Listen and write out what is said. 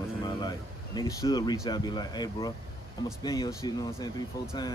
I'm saying? Like, niggas should reach out and be like, hey, bro, I'ma spin your shit, you know what I'm saying, 3-4 times.